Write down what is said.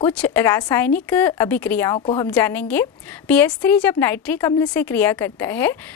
कुछ रासायनिक अभिक्रियाओं को हम जानेंगे। PH3 जब नाइट्रिक अम्ल से क्रिया करता है।